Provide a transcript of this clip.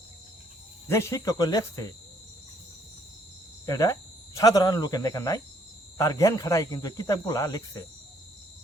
যে শিক্ষক লেখছে এটা সাধারণ লোকের লেখা নাই, তার জ্ঞান খাটাই কিন্তু কিতাবগুলা লিখছে।